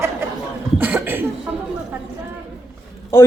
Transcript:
한 번만 받자.